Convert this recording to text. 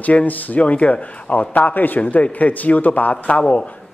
今天使用一个搭配选择对，可以几乎都把它 double。